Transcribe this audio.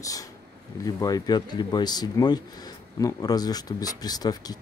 Либо i5, либо i7. Ну, разве что без приставки.